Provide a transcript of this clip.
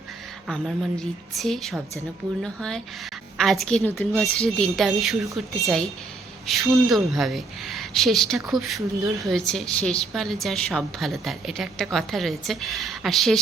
আমার মনের ইচ্ছে সব যেন পূর্ণ হয়। আজকে নতুন বছরের দিনটা আমি শুরু করতে চাই সুন্দরভাবে। শেষটা খুব সুন্দর হয়েছে, শেষ ভালো যার সব ভালো তার, এটা একটা কথা রয়েছে। আর শেষ।